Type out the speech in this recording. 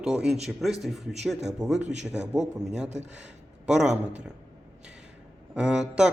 То інший пристрій включити або виключити, або поміняти параметри.